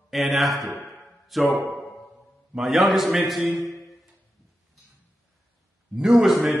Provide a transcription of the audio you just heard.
and after. So my youngest mentee, newest mentee.